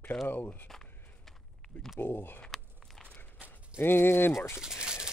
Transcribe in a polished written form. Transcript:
Cow, big bull, and Marcy.